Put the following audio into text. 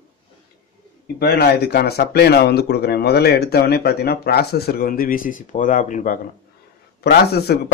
இப்போ நான் இதுக்கான சப்ளை நான் வந்து கொடுக்குறேன். முதல்ல எடுத்தவொடனே பார்த்தீங்கன்னா ப்ராசஸருக்கு வந்து விசிசி போதா அப்படின்னு பார்க்கணும். ப்ராசஸருக்கு.